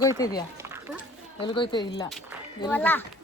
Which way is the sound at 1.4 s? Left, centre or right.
Centre.